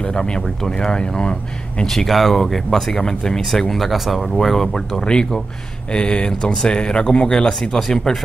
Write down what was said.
Era mi oportunidad, en Chicago, que es básicamente mi segunda casa luego de Puerto Rico. Entonces era como que la situación perfecta.